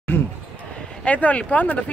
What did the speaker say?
Εδώ λοιπόν με το